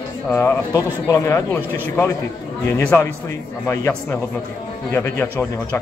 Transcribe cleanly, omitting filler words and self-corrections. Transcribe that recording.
A toto sú podľa mňa najdôležitejšie kvality. Je nezávislý a má jasné hodnoty. Ľudia vedia, čo od neho čakajú.